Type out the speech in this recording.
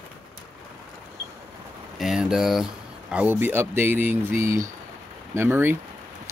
And I will be updating the memory.